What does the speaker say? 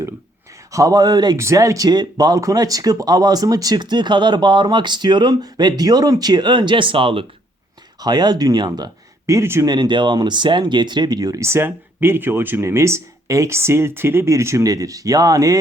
Hava öyle güzel ki balkona çıkıp avazımın çıktığı kadar bağırmak istiyorum ve diyorum ki önce sağlık. Hayal dünyanda bir cümlenin devamını sen getirebiliyor isen bil ki o cümlemiz eksiltili bir cümledir. Yani